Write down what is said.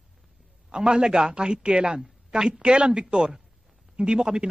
Ang mahalaga, kahit kailan. Kahit kailan, Victor, hindi mo kami